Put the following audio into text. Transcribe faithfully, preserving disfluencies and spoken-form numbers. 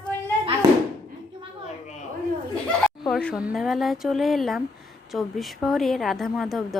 পর সন্ধ্যাবেলায় চলে এলাম চব্বিশ প্রহরী রাধা মাধব।